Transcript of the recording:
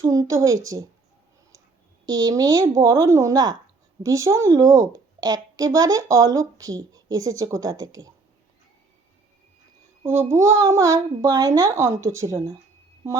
শুনতে হয়েছে, এ মেয়ের বড় নোনা, ভীষণ লোভ, এক্কেবারে অলক্ষ্মী এসেছে কোথা থেকে। তবুও আমার বায়নার অন্ত ছিল না। মা।